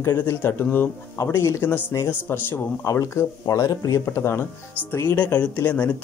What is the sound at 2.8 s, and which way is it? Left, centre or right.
Speech, left.